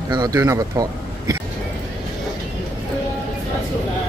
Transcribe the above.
And I'll do another pot.